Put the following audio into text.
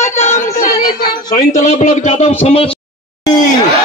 সৈন্তলা block Yadav সমাজ।